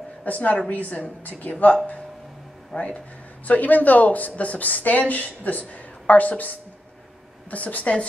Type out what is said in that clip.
That's not a reason to give up, right? So even though the substantiation.